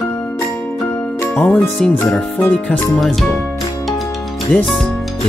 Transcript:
All in scenes that are fully customizable. This